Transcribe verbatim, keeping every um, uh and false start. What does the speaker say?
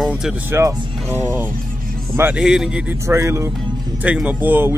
On to the shop. Um, I'm about to head and get the trailer. I'm taking my boy with.